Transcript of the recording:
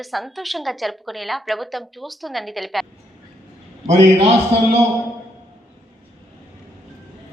సంతోషంగా జరుపుకునేలా ప్రభుత్వం చూస్తుందని తెలిపారు. మరి రాష్ట్రంలో.